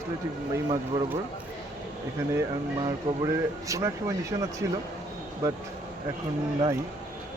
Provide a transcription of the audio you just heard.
ঠিক এই মাঝ বরাবর এখানে মার কবরে কোনো এক সময় নিশানা ছিল, বাট এখন নাই।